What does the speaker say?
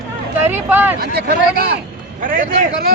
तरी पण. आणि ते खरं आहे का? खरं.